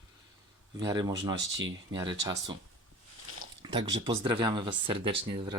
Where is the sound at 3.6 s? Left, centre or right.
Centre.